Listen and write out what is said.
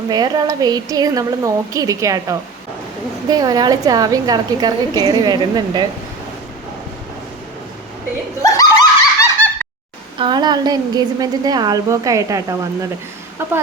വേറൊരാളെ വെയിറ്റ് ചെയ്ത് നമ്മൾ നോക്കിയിരിക്കുക കേട്ടോ. ഇതേ ഒരാൾ ചാവിയും കറക്കി കറക്കി കയറി വരുന്നുണ്ട്. ആളാളുടെ എൻഗേജ്മെൻറ്റിന്റെ ആൽബമൊക്കെ ആയിട്ടാട്ടോ വന്നത്. അപ്പോൾ.